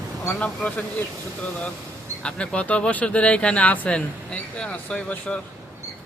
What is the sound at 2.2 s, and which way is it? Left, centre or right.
A man's voice, centre.